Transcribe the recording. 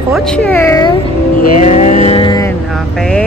Kotse. Yan. Okay.